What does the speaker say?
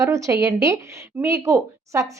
చేయండి. మీకు సక్సెస్.